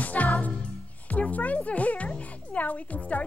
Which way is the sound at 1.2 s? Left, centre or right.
Left.